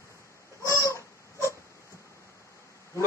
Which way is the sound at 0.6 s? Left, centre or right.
Left.